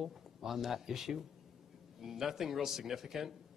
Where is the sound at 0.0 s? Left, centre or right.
Centre.